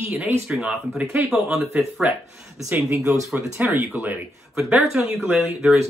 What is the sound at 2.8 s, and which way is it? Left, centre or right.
Speech, right.